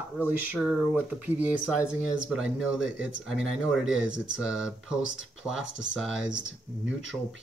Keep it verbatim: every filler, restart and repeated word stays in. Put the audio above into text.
Not really sure what the P V A sizing is, but I know that it's, I mean, I know what it is. It's a post-plasticized neutral